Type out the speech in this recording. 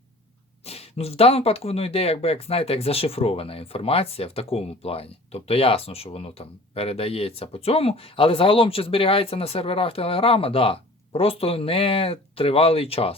Ну, в даному випадку воно йде, якби, як знаєте, як зашифрована інформація в такому плані. Тобто ясно, що воно там передається по цьому, але загалом чи зберігається на серверах Телеграма, да. Просто не тривалий час.